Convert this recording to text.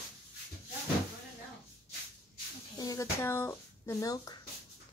Yeah, go to now. Okay. And you could tell the milk.